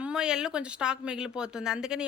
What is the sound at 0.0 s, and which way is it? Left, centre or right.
Speech, centre.